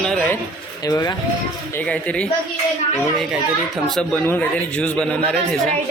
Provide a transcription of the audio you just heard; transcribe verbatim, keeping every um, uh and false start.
आहेत. हे बघा, हे काहीतरी, हे बघा, हे काहीतरी थम्सअप बनवून काहीतरी ज्यूस बनवणार आहेत ह्याचा.